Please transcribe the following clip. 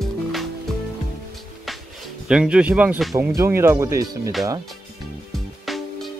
경주 희방수 동종이라고 되어 있습니다.